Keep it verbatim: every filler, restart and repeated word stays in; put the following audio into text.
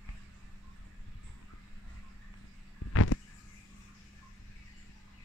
(no speech)